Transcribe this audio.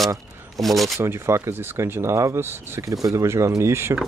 Amolação de facas escandinavas. Isso aqui depois eu vou jogar no lixo.